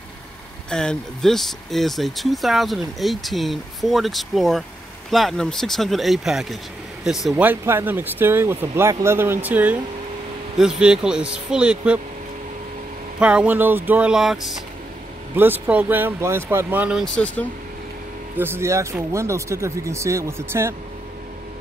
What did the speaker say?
And this is a 2018 Ford Explorer Platinum 600A package. It's the white platinum exterior with a black leather interior. This vehicle is fully equipped. Power windows, door locks, BLIS program, blind spot monitoring system. This is the actual window sticker, if you can see it, with the tint.